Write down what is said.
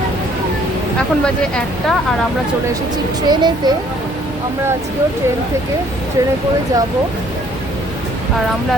এখন বাজে 1টা আর আমরা চলে এসেছি ট্রেনেতে। আমরা আজকেও ট্রেনে করে যাব। আর আমরা